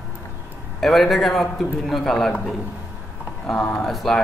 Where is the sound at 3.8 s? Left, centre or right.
Centre.